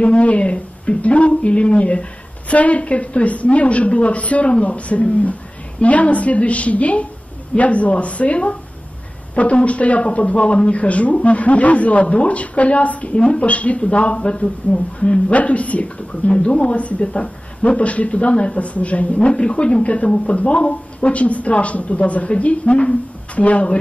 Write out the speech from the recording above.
Мне в петлю, или мне в церковь, то есть мне уже было все равно абсолютно. И я на следующий день, я взяла сына, потому что я по подвалам не хожу, я взяла дочь в коляске, и мы пошли туда, в эту секту, как я думала себе так. Мы пошли туда на это служение. Мы приходим к этому подвалу, очень страшно туда заходить. Я говорю,